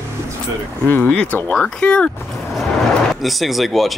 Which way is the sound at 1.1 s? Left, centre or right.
Centre.